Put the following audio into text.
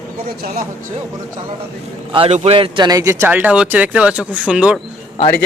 উপরে চালা হচ্ছে, উপরে চালাটা দেখবে। আর উপরের এই যে চালটা হচ্ছে দেখতে পাচ্ছ খুব সুন্দর। আর এই যে।